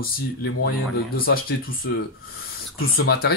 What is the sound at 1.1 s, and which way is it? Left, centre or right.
Speech, left.